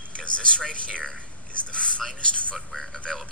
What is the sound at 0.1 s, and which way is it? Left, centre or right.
A man's voice, left.